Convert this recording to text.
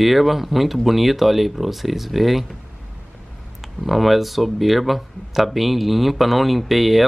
Muito bonita, olha aí pra vocês verem. Uma moeda soberba, tá bem limpa, não limpei ela.